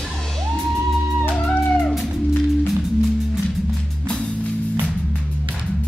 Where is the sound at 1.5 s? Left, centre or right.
Left.